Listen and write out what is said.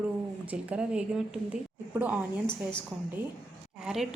ఇప్పుడు జీలకర్ర వేగినట్టుంది. ఇప్పుడు ఆనియన్స్ వేసుకోండి. క్యారెట్.